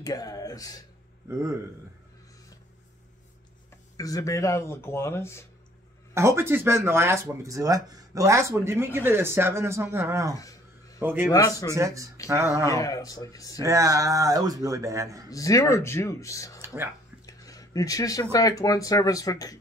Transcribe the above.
Guys. Ugh. Is it made out of iguanas? I hope it tastes better than the last one because the last one, didn't we give it a 7 or something? I don't know. We'll give it a 6? I don't know. Yeah, it's like a 6. Yeah, it was really bad. Zero juice. Yeah. Nutrition fact, one service for